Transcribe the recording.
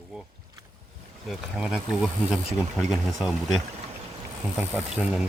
저 카메라 끄고 한 점씩은 발견해서 물에 퐁당 빠뜨렸는데.